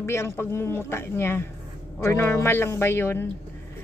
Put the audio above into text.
Ang pagmumuta niya. Or normal lang ba yun?